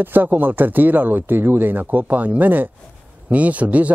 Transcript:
Tako maltretiralo te ljude i na kopanju. Mene nisu dizali.